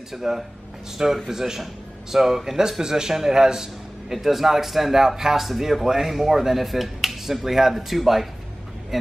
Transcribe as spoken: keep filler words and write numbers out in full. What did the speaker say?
Into the stowed position. So in this position, it has, it does not extend out past the vehicle any more than if it simply had the two bike.